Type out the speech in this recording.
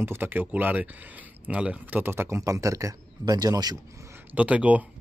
Takie okulary, ale kto to taką panterkę będzie nosił. Do tego